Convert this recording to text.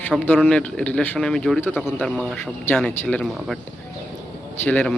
সব ধরনের রিলেশনে আমি জড়িত, তখন তার মা সব জানে, ছেলের মা। বাট ছেলের।